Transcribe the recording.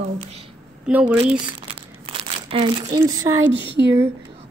No worries. And inside here,